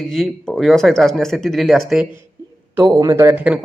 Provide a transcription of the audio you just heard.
जी व्यवसाय चाचणी असते ती दिलेली असते, तो उमेदवार या ठिकाणी.